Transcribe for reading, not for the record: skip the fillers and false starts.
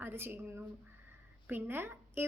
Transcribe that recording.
അത് ചെയ്യുന്നു. പിന്നെ.